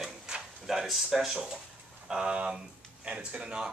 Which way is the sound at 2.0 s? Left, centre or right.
Centre.